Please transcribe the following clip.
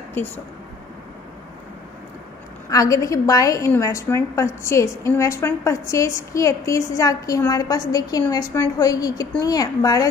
3100। आगे देखिए by investment purchase, investment purchase की है 30,000 की, हमारे पास देखिए इन्वेस्टमेंट होएगी कितनी है 12।